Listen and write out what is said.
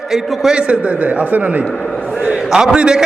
এইটুকু হয়েই সেজদায় যায়, আছে না নেই? আপনি দেখেন।